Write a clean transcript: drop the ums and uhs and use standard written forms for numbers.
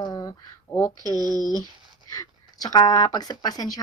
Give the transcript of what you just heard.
Okay. Tsaka, pagpasensya.